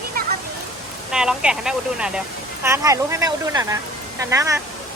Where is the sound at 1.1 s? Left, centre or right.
Centre.